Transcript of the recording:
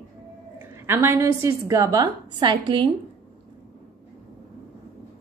Amino acids GABA, cyclin.